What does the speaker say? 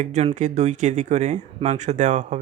একজনকে 2 কেজি করে মাংস দেওয়া হবে।